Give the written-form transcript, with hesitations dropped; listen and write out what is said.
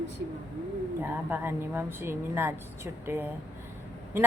ဒါ ဘာအန်နေမှမရှိ မျက်နှာချွတ်တယ်။